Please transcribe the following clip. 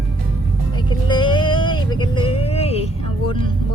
ไปกันเลย ไปกันเลยเอาวน